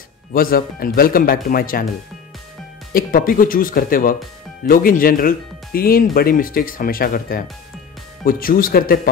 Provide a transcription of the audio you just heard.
What's up and welcome back to my channel. एक puppy को choose करते वक्त लोग इन जनरल तीन बड़ी मिस्टेक्स हमेशा करते हैं। वो चूज़ करते हैं।